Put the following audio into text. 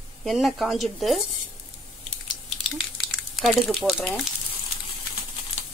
எண்ணெய் காஞ்சிடுது, கடுகு போடுறேன்.